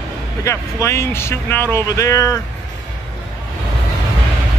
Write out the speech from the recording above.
They got flames shooting out over there.